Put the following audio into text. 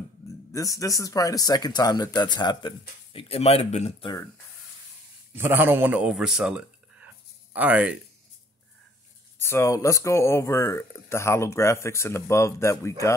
This is probably the second time that that's happened. It might have been the third, but I don't want to oversell it. All right. So let's go over the holographics and above that we got.